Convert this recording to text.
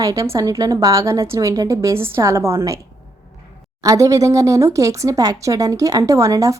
Items అన్నింటిలోనే బాగా నచ్చినవి ఏంటంటే బేసెస్ చాలా బాగున్నాయి. అదేవిధంగా నేను కేక్స్ని ప్యాక్ చేయడానికి అంటే 1.5.